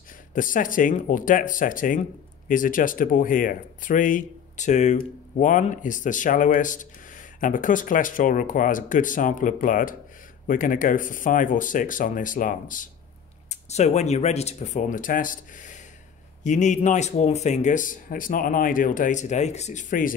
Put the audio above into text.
The setting or depth setting is adjustable here. 3, 2, 1 is the shallowest, and because cholesterol requires a good sample of blood, we're going to go for 5 or 6 on this lance. So when you're ready to perform the test, you need nice warm fingers. It's not an ideal day today because it's freezing.